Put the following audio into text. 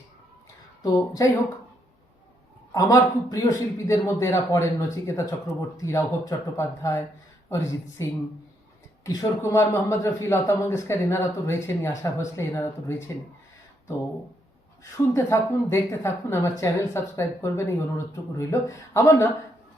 তো যাই হোক, আমার খুব প্রিয় শিল্পীদের মধ্যে এরা পড়েন নচিকেতা চক্রবর্তী, রাঘব চট্টোপাধ্যায়, অরিজিৎ সিং, কিশোর কুমার, মোহাম্মদ রফি, লতা মঙ্গেশকর, এনারা তো রয়েছেন, আশা ভোসলে এনারা তো রয়েছেন। তো শুনতে থাকুন, দেখতে থাকুন, আমার চ্যানেল সাবস্ক্রাইব করবেন, এই অনুরোধটুকু রইল। আমার না।